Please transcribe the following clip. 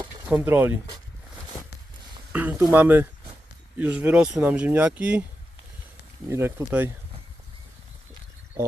Kontroli. Tu mamy, już wyrosły nam ziemniaki. Mirek tutaj. O.